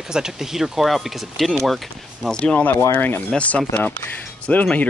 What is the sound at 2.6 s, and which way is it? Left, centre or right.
Speech, left.